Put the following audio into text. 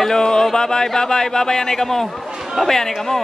Hello, oh, bye-bye, bye-bye, bye-bye, anay kamo. Bye-bye, anay kamo.